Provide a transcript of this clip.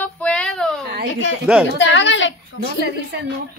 No puedo. Ay, es que usted hágale. No se dice no.